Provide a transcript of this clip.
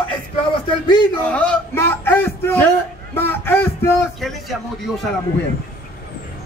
Esclavas del vino, Ajá. Maestros, ¿Qué? Maestras. ¿Qué les llamó Dios a la mujer?